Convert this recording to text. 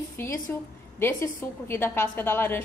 Benefício desse suco aqui da casca da laranja.